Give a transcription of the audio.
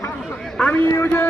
আমি ওই যে।